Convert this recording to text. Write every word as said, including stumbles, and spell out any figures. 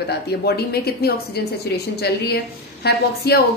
बताती है, बॉडी में कितनी ऑक्सीजन सेचुरेशन चल रही है। हाइपोक्सिया हो।